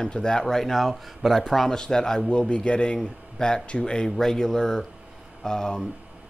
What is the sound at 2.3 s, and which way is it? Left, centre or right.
Speech, left.